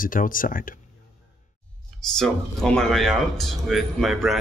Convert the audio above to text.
It outside. So, on my way out with my brand